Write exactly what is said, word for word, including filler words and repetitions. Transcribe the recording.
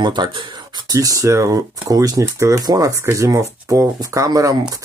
Так, в тих ще в колишніх телефонах, скажімо, по в камерам.